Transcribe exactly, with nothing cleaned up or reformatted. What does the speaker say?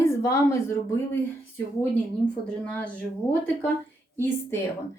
Ми з вами зробили сьогодні лімфодренаж животика і стегон.